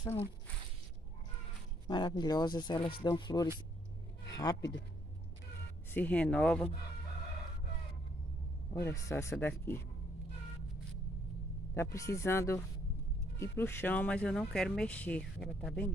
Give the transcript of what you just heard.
São maravilhosas, elas dão flores rápido, se renovam. Olha só essa daqui. Tá precisando ir pro chão, mas eu não quero mexer. Ela tá bem